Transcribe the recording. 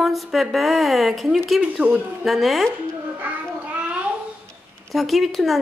Wants baby. Can you give it to Nane? Okay. 자, give it to.